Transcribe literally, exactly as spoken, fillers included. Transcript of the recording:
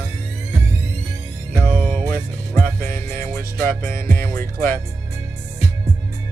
No, it's rapping and we're strapping and we clapping.